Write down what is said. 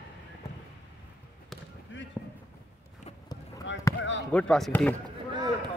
Good passing team.